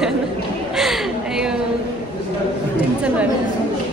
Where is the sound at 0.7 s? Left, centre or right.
Centre.